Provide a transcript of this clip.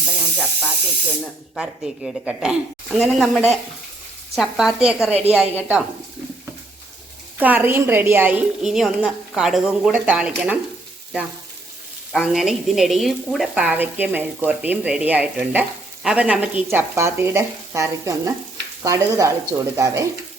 അപ്പം ഞാൻ ചപ്പാത്തിയൊക്കെ ഒന്ന് പരത്തിയൊക്കെ എടുക്കട്ടെ. അങ്ങനെ നമ്മുടെ ചപ്പാത്തിയൊക്കെ റെഡിയായി കേട്ടോ. കറിയും റെഡിയായി. ഇനി ഒന്ന് കടുകും കൂടെ താളിക്കണം. ഇതാ അങ്ങനെ ഇതിനിടയിൽ കൂടെ പാവയ്ക്ക മെഴുക്കുവരട്ടിയും റെഡിയായിട്ടുണ്ട്. അപ്പം നമുക്ക് ഈ ചപ്പാത്തിയുടെ കറിക്കൊന്ന് കടുക് താളിച്ചു കൊടുക്കാവേ.